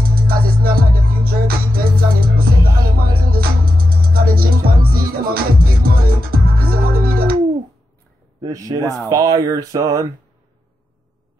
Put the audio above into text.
'Cause it's not like the future depends on it. We save the animals in the zoo. 'Cause the chimpanzee, them a make big money. This is how the media. Ooh. This shit is fire, son.